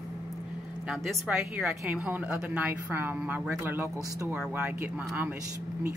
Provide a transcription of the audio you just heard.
Now this right here, I came home the other night from my regular local store where I get my Amish meat.